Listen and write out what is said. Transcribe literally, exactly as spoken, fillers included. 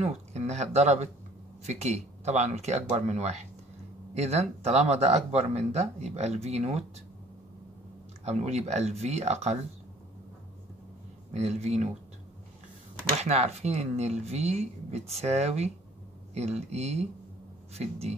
Naught لأنها اتضربت في K، طبعا وال K أكبر من واحد. إذا طالما ده أكبر من ده يبقى ال V naught، أو نقول يبقى ال V أقل من ال V naught، وإحنا عارفين ان ال V بتساوي ال E في ال D.